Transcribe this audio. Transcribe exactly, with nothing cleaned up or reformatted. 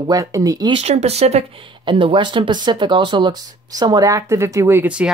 In the Eastern Pacific and the Western Pacific also looks somewhat active, if you will. You can see